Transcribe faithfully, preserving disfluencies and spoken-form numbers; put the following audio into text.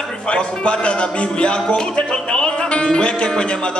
Kwa kupata dhabihu yako, Put it on the altar. Uiweke kwenye madhabahu.